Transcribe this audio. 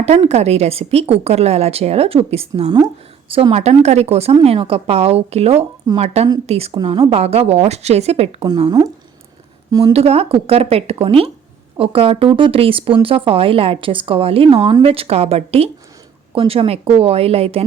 Mutton curry recipe కుక్కర్లో ఎలా చేయాలో చూపిస్తున్నాను. So mutton curry కోసం నేను ఒక పావు కిలో మటన్ తీసుకున్నాను. బాగా వాష్ చేసి పెట్టుకున్నాను. ముందుగా కుక్కర్ పెట్టుకొని ఒక 2 to 3 spoons of oil add చేసుకోవాలి. నాన్ వెజ్ కాబట్టి కొంచెం ఎక్కువ ఆయిల్ అయితేనే.